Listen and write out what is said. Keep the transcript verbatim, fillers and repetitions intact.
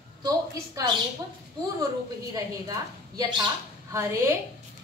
तो इसका रूप पूर्व रूप ही रहेगा, यथा हरे।